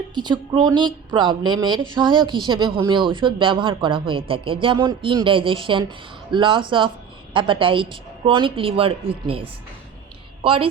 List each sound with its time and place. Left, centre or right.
0.1 s speech: centre